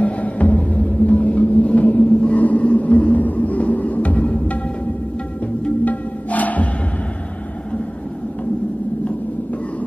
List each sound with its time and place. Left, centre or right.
0.0 s music: left
2.1 s vehicle: left
5.9 s music: left